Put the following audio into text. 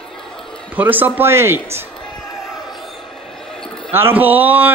Put us up by 8. Attaboy!